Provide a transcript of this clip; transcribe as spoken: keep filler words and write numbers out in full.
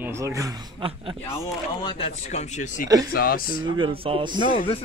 Yeah, I want, I want that scrumptious secret sauce. Look at the sauce. No, this.